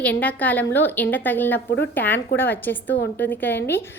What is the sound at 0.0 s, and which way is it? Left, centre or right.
A woman's voice, centre.